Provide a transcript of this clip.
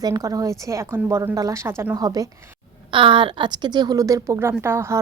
Design করা হয়েছে। এখন বরণডালা সাজানো হবে। আর আজকে যে হলুদের প্রোগ্রামটা হওয়ার